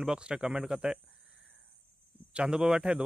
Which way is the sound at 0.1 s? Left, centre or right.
Right.